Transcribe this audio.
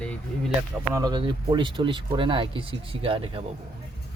এইবিলাক আপোনালোকে যদি পলিচ তলিচ কৰে না, কি চিকচিকা দেখা পাব।